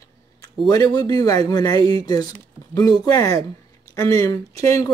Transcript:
What it would be like when I eat this blue crab. I mean, king crab.